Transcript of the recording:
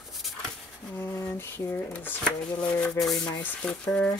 And here is regular, very nice paper.